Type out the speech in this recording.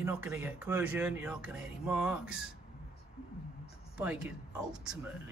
You're not going to get corrosion, you're not going to get any marks. The bike is ultimately